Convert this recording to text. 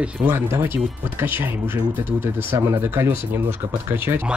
Ладно, давайте вот подкачаем уже вот это самое, надо колеса немножко подкачать.